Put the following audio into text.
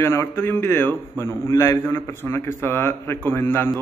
Oigan, ahorita vi un video, bueno, un live de una persona que estaba recomendando.